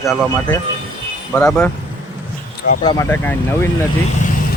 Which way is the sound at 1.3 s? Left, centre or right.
Centre.